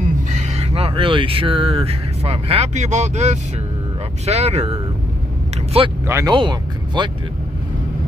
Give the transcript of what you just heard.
Not really sure if I'm happy about this or upset or conflicted. I know I'm conflicted.